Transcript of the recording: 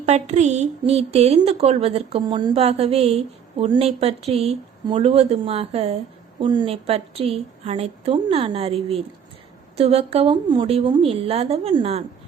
பற்றி நீ தெரிந்து கொள்வதற்கு முன்பாகவே உன்னை பற்றி முழுவதுமாக, உன்னை பற்றி அனைத்தும் நான் அறிவேன். துவக்கமும் முடிவும் இல்லாதவன் நான்.